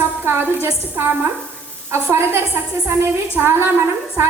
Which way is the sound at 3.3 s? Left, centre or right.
Right.